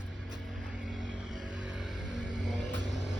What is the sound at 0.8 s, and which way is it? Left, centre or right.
Vehicle, centre.